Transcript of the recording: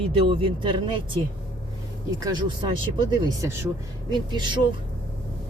Відео в інтернеті і кажу Саші: "Подивися, що він пішов".